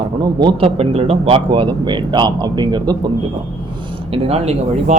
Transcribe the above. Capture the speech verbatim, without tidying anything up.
இருக்கணும். மூத்த பெண்களிடம் வாக்குவாதம் வேண்டாம் அப்படிங்கிறத புரிஞ்சுக்கணும். இன்றைய நாள் நீங்கள் வழிபாடு.